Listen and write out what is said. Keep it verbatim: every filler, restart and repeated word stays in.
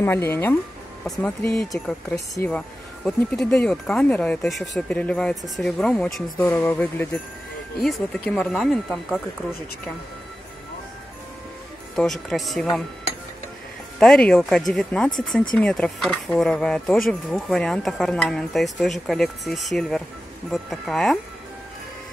Оленем. Посмотрите, как красиво. Вот не передает камера, это еще все переливается серебром, очень здорово выглядит. И с вот таким орнаментом, как и кружечки. Тоже красиво. Тарелка девятнадцать сантиметров фарфоровая, тоже в двух вариантах орнамента из той же коллекции Silver. Вот такая.